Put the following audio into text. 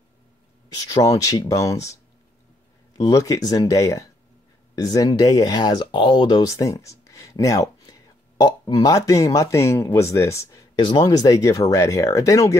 Strong cheekbones. Look at Zendaya. Zendaya has all those things. Now, my thing was this. As long as they give her red hair. If they don't give